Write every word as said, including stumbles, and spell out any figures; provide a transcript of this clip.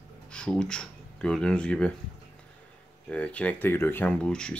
Şu uç gördüğünüz gibi e, Kinect'e giriyorken bu uç.